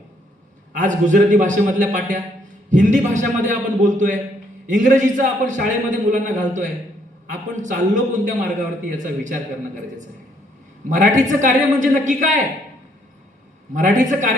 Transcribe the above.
आज गुजराती भाषेमधल्या पाट्या, हिंदी भाषामध्ये आपण बोलतोय, इंग्रजीचं आपण शाळेमध्ये मुलांना घालतोय. आपण चाललो कोणत्या मार्गावरती याचा विचार करणं गरजेचं आहे. मराठीचं कार्य म्हणजे नक्की काय? मराठीचं कार्य.